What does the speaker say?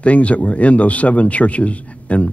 Things that were in those seven churches in